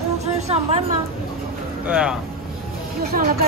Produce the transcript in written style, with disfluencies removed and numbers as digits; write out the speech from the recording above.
出去上班吗？对啊。又上了半。